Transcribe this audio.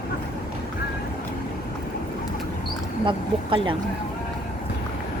Mag-book ka lang.